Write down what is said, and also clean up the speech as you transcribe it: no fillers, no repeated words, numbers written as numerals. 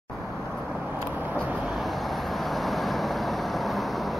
(no speech)